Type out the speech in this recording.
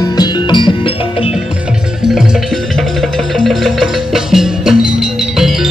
(no speech)